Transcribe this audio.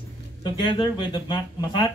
Together with the Makati